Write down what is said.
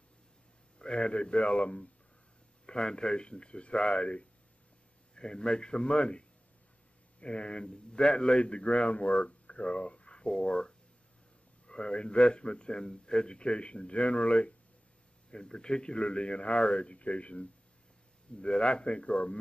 antebellum plantation society and make some money. And that laid the groundwork for investments in education generally, and particularly in higher education, that I think are